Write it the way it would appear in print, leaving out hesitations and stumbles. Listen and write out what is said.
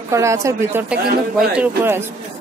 করা আছে, আর ভিতরটা কিন্তু হোয়াইটের উপর আছে।